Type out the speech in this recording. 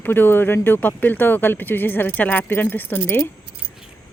ఇప్పుడు రెండు పప్పీలతో కలిపి చూసేసరికి చాలా హ్యాపీగా అనిపిస్తుంది.